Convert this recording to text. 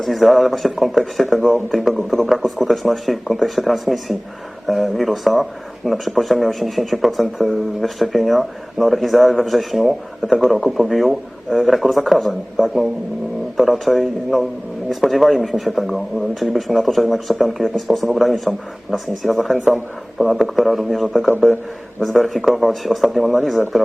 Z Izrael, ale właśnie w kontekście tego braku skuteczności, w kontekście transmisji wirusa, no, przy poziomie 80% wyszczepienia, no, Izrael we wrześniu tego roku pobił rekord zakażeń. Tak? No, to raczej no, nie spodziewalibyśmy się tego. Liczylibyśmy na to, że jednak szczepionki w jakiś sposób ograniczą transmisję. Ja zachęcam pana doktora również do tego, aby zweryfikować ostatnią analizę, która